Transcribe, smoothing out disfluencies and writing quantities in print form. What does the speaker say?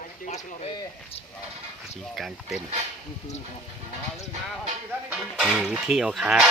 วิธีกางเต็นท์ นี่วิธีเอาขา